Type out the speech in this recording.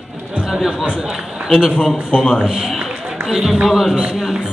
Très bien français. And the fromage. Et du fromage.